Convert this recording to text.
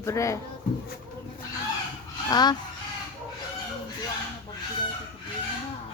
Libre. Ah.